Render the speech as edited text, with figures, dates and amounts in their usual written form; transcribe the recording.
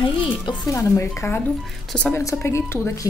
Aí eu fui lá no mercado, tô só vendo se eu peguei tudo aqui.